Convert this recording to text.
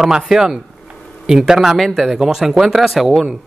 Información internamente de cómo se encuentra según